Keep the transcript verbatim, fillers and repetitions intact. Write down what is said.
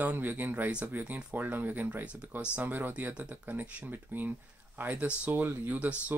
Down, we again rise up, we again fall down, we again rise up, because somewhere or the other the connection between I the soul, you the soul.